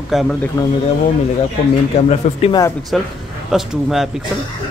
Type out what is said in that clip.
Camera देखने को मिलेगा वो मिलेगा आपको main camera 50 megapixel plus 2 megapixel।